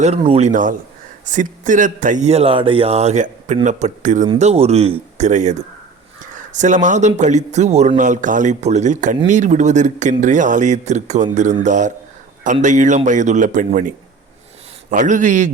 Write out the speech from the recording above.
நூலினால் சித்திர தையலாடையாக பின்னப்பட்டிருந்த ஒரு திரையது. சில மாதம் கழித்து ஒரு நாள் காலை பொழுதில் கண்ணீர் விடுவதற்கென்றே ஆலயத்திற்கு வந்திருந்தார் அந்த இளம் வயதுள்ள பெண்மணி. அழுகையை